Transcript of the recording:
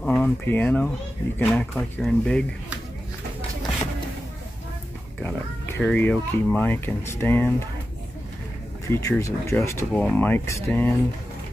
On piano, you can act like you're in big. Got a karaoke mic and stand. Features adjustable mic stand.